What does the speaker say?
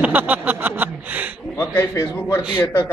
मग काही फेसबुकवरती येतं.